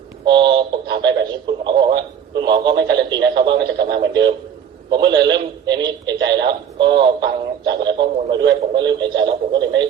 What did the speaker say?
พอผมถามไปแบบนี้คุณหมอก็บอกว่าคุณหมอก็ไม่การันตีนะครับว่ามันจะกลับมาเหมือนเดิม ผมก็เลยเริ่มเอะใจแล้ว ก็ฟังจากหลายข้อมูลมาด้วย ผมก็เริ่มเอะใจแล้ว ผมก็เลยไม่